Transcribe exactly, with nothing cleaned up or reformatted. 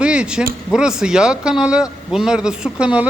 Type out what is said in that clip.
için burası yağ kanalı, bunlar da su kanalı.